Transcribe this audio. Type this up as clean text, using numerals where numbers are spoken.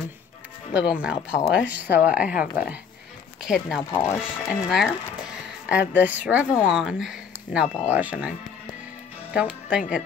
Little nail polish. So I have a kid nail polish in there. I have this Revlon nail polish, and I don't think it